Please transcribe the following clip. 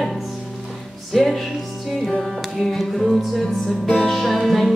Все шестеренки крутятся бешено.